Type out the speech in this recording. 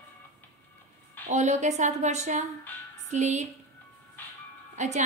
ओलों के साथ वर्षा, स्लीट।